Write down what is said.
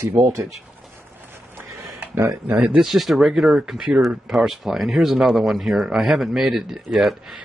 voltage. Now this is just a regular computer power supply, and here's another one here. I haven't made it yet.